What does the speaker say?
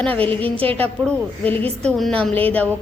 వెలిగించేటప్పుడు వెలిగిస్తూ ఉన్నాం లేదా.